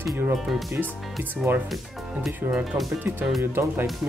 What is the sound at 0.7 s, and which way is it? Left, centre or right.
Speech, right.